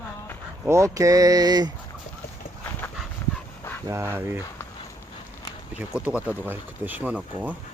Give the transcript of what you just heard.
오케이. 야, 여기 이렇게 꽃도 갖다 누가 그때 심어놨고.